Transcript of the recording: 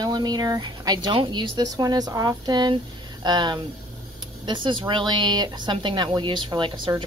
Millimeter. I don't use this one as often. This is really something that we'll use for like a surgical.